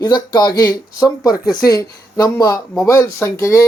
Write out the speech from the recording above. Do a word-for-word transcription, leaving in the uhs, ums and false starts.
ಇದಕ್ಕಾಗಿ ಸಂಪರ್ಕಿಸಿ ನಮ್ಮ ಮೊಬೈಲ್ ಸಂಖ್ಯೆಗೆ.